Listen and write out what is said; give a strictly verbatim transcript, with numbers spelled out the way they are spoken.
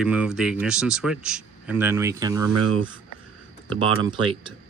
Remove the ignition switch, and then we can remove the bottom plate.